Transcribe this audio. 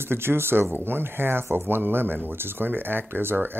The juice of 1/2 of one lemon, which is going to act as our